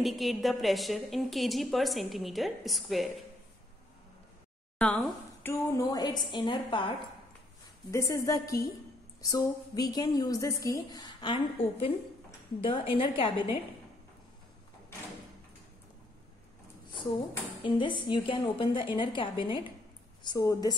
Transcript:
Indicate the pressure in kg per centimeter square. Now to know its inner part, this is the key. So we can use this key and open the inner cabinet. So in this you can open the inner cabinet. So this